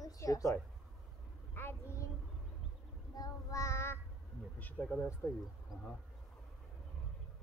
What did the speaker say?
Считай. Один, два. Нет, ты считай, когда я стою. Ага.